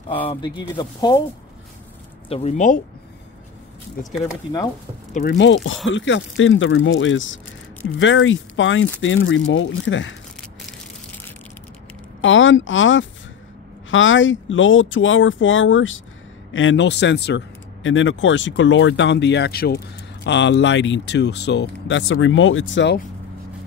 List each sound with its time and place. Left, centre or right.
0.3 s speech: centre
2.2 s speech: left
5.1 s speech: left
12.2 s speech: left